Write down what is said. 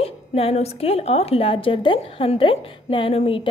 Nanoscale or larger than 100 nanometer.